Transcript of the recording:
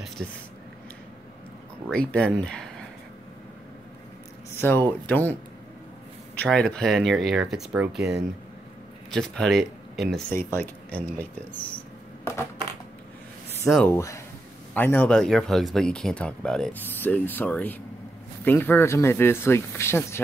Just scraping. So don't try to put it in your ear if it's broken. Just put it in the safe, like this. So, I know about earplugs, but you can't talk about it. So sorry. Thank you for watching my video this week.